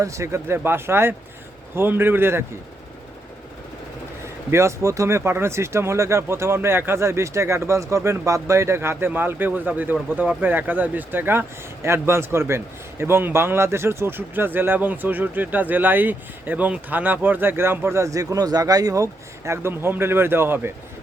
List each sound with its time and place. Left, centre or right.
0.0 s a man's voice: right
4.5 s speech: right